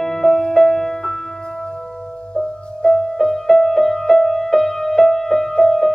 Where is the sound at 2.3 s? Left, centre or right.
Left.